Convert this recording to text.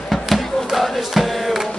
Nikoga ne šte.